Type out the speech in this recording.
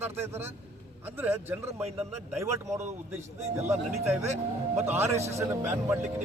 ಮಾತಾಡ್ತಾ ಇದ್ದಾರೆ. ಅಂದ್ರೆ ಜನರ ಮೈಂಡನ್ನು ಡೈವರ್ಟ್ ಮಾಡೋ ಉದ್ದೇಶದಿಂದ ಇದೆಲ್ಲ ನಡೀತಾ ಇದೆ. ಮತ್ತು RSS ಅನ್ನು ಬ್ಯಾನ್ ಮಾಡಲಿಕ್ಕೆ.